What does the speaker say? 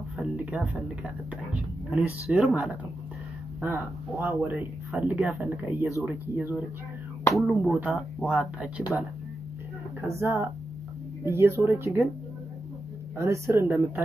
ፈልጋ ፈልጋ አጣች። ንስር ማለት ነው። ውሃ ወደ ፈልጋ ፈልጋ እየዞረች እየዞረች ሁሉም ቦታ ውሃ አጣች ይባላል። ከዛ እየዞረች ግን ንስር እንደምታ